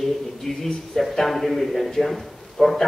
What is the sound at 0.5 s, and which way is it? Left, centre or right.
A man's voice, centre.